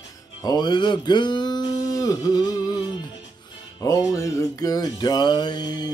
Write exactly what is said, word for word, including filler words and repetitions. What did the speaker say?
Only the good, only the good die.